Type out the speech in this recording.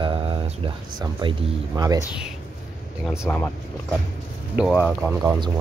Sudah sampai di Mabes dengan selamat berkat doa kawan-kawan semua.